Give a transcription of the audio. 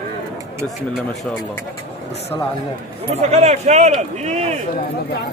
بسم الله ما شاء الله. بالصلاة على النبي. بالصلاة على النبي.